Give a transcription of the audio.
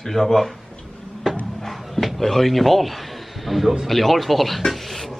Ska vi köpa? Jag har ju inget val. Ja, men då så. Eller jag har ett val.